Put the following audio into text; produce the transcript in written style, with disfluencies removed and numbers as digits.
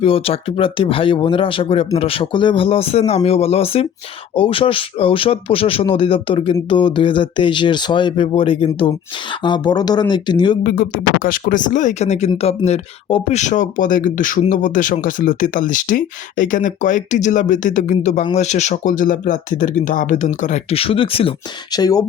প্রিয় চাকরিপ্রার্থী ভাই ও বোনেরা, আশা করি আপনারা সকলে ভালো আছেন, আমিও ভালো আছি। ঔষধ প্রশাসন অধিদপ্তর কিন্তু 2023-এর 6 ফেব্রুয়ারি কিন্তু বড় ধরনের একটি নিয়োগ বিজ্ঞপ্তি প্রকাশ করেছিল। এখানে কিন্তু আপনার অফিস সহায়ক পদে কিন্তু শূন্য পদের সংখ্যা ছিল 43টি। এখানে কয়েকটি জেলা ব্যতীত কিন্তু বাংলাদেশের সকল জেলা প্রার্থীদের কিন্তু আবেদন করার একটি সুযোগ ছিল। সেই।